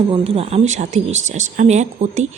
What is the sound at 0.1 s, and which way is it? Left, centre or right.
Speech, right.